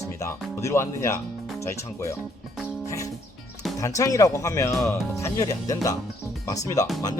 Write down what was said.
어디로 왔느냐? 저희 창고요. 단창이라고 하면 단열이 안 된다. 맞습니다. 맞는.